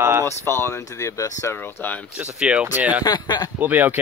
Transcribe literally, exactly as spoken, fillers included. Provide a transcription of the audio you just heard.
Almost fallen into the abyss several times. Just a few, yeah. We'll be okay.